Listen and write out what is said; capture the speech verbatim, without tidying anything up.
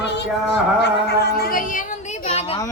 ఇదిగో ఏముంది బాగా.